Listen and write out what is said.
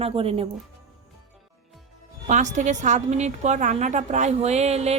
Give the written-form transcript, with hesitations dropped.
করে নেব। 5 থেকে 7 মিনিট পর রান্নাটা প্রায় হয়ে এলে